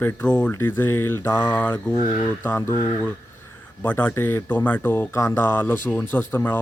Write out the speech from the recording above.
Petrol, diesel, डाळ, गूळ, तांदूळ, बटाटे, टोमॅटो, कांदा, लसूण स्वस्त मिळावं.